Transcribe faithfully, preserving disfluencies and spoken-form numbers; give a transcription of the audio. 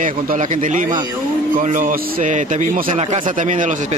Junto a la gente de Lima, con los, eh, te vimos en la casa también de los especiales.